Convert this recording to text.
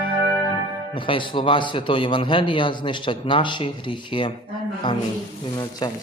Нехай слова Святого Євангелія знищать наші гріхи. Амінь. В ім'я Отця і